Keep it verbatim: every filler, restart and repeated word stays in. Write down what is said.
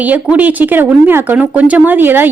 கூடிய சீக்கிரம் உண்மையாக்கணும், கொஞ்சமாவது ஏதாவது.